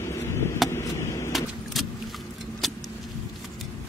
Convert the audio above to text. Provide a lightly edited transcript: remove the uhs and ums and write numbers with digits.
(no speech)